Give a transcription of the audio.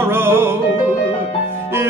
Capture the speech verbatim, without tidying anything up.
Tomorrow.